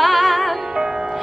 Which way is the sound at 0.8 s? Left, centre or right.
Right.